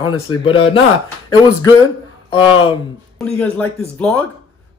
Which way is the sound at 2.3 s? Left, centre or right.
Centre.